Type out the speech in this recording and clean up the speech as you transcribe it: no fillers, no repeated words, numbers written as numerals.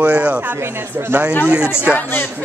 Way up. 98 steps.